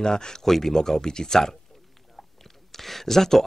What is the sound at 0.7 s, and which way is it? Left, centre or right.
Speech, centre.